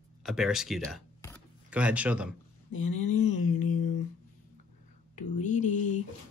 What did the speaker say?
A Barraskewda. Go ahead, show them.